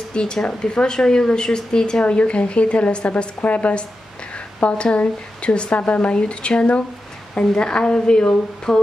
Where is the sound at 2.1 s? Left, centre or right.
Left.